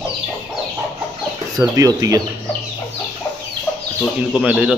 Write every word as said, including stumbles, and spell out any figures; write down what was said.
सर्दी होती है, तो इनको मैं ले जाता।